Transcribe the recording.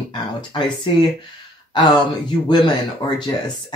Out. I see you women are just.